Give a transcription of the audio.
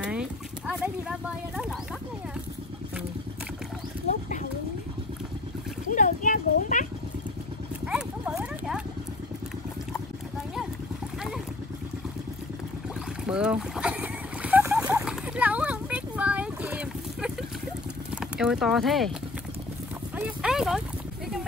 Đấy. À, để gì ba bơi ra đó lại bắt đó nha. Ừ. Lúc đầu cũng được ra ruộng bắt. Ê, con bự đó kìa. Từ nha. Bự không? Lâu không biết bơi chìm. Ôi to thế. Ê rồi.